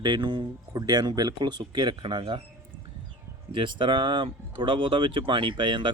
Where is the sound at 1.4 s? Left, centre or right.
Right.